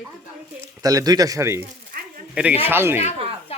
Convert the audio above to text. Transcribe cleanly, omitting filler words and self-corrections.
তাহলে দুইটা শাড়ি। এটা কি শাল নেই?